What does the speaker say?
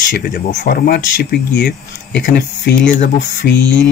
শেপে যাব। ফরম্যাট শেপে গিয়ে এখানে ফিলে যাব। ফিল।